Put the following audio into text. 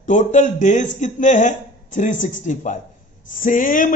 Total days कितने हैं? 365। Same.